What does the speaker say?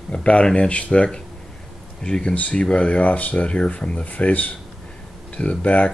About an inch thick, as you can see by the offset here from the face to the back.